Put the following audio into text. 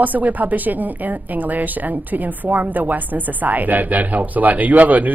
Also, we publish it in English and to inform the Western society. That helps a lot. Now, you have a new